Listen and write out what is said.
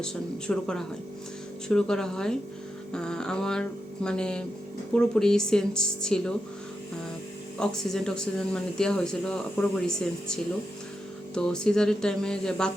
শুরু করা হয়। আমার মানে পুরোপুরি সেন্স ছিল, অক্সিজেন টক্সিজেন মানে দেওয়া হয়েছিল, পুরোপুরি সেন্স ছিল। তো সিজারের টাইমে যে।